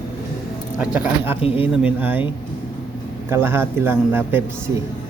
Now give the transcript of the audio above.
At saka ang aking inumin ay kalahati lang na Pepsi.